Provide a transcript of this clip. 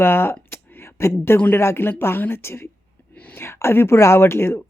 పెద్దగా ఉండే రాఖీలు నాకు బాగా నచ్చేవి. అవి ఇప్పుడు రావట్లేదు.